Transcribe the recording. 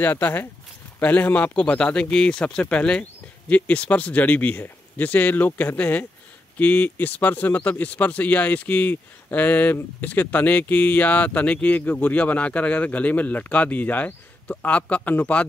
जाता है। पहले हम आपको बता दें कि सबसे पहले ये स्पर्श जड़ी भी है, जिसे लोग कहते हैं कि स्पर्श मतलब स्पर्श या इसके तने की या तने की एक गुरिया बनाकर अगर गले में लटका दी जाए तो आपका अनुपात।